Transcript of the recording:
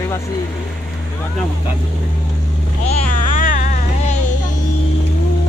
Lewat sini, lewatnya hutan.